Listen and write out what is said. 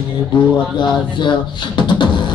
Buat Gazel.